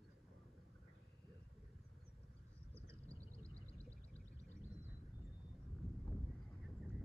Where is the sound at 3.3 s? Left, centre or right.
Centre.